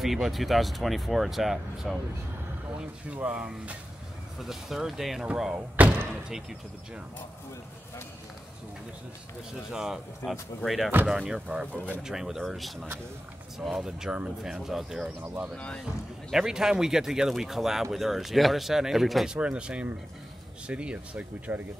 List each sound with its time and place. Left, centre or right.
0.0 s speech: centre
3.1 s speech: centre
4.4 s speech: centre
9.7 s speech: centre
11.1 s speech: centre
12.0 s speech: centre
15.5 s speech: centre
15.8 s speech: centre
19.3 s speech: centre